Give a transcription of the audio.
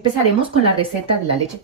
Empezaremos con la receta de la leche.